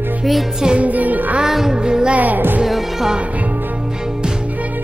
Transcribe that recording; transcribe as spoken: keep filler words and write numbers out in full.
Pretending I'm glad we're apart.